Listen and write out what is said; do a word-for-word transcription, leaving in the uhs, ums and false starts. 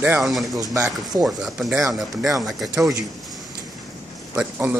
Down when it goes back and forth, up and down, up and down, like I told you. But on the